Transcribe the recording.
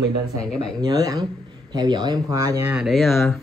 Mình lên sàn các bạn nhớ ấn theo dõi em Khoa nha, để.